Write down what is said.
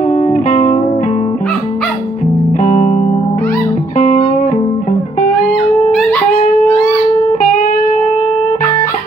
(no speech)